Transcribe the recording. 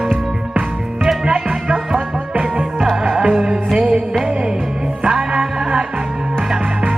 내 나이가 어때서? 둘, 셋, 넷. 사랑하기.